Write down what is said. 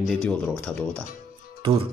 Dediği olur Orta Doğu'da. Dur.